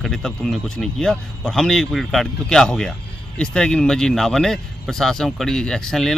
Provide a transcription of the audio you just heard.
कटे तब तुमने कुछ नहीं किया और हमने एक पेड़ काट दिया तो क्या हो गया। इस तरह की मर्जी ना बने, प्रशासन को कड़ी एक्शन लेना।